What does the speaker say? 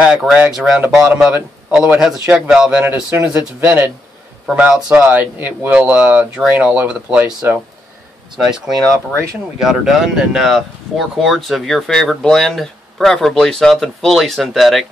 Pack rags around the bottom of it. Although it has a check valve in it, as soon as it's vented from outside, it will drain all over the place. So it's a nice clean operation. We got her done, and 4 quarts of your favorite blend, preferably something fully synthetic.